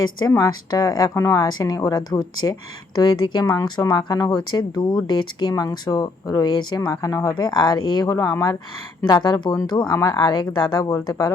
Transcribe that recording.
এসছে, মাছটা এখনও আসেনি, ওরা ধুচ্ছে। তো এদিকে মাংস মাখানো হচ্ছে, দু ডেচকি মাংস রয়েছে, মাখানো হবে। আর এ হলো আমার দাদার বন্ধু, আমার আরেক দাদা বলতে পারো।